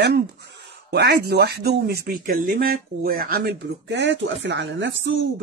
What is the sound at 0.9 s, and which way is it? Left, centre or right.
Speech, right.